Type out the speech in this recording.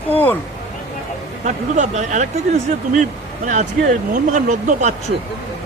ফুল। হ্যাঁ টুটুদা, মানে আরেকটা জিনিস যে তুমি মানে আজকে মোহনবাগান রত্ন পাচ্ছ।